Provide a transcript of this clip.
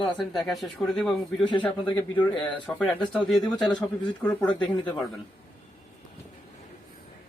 আছে, দেখা শেষ করে দিব এবং ভিডিও শেষে আপনাদেরকে ভিডিওর শপের অ্যাড্রেসটাও দিয়ে দিব, চাইলে শপে ভিজিট করে প্রোডাক্ট দেখে নিতে পারবেন।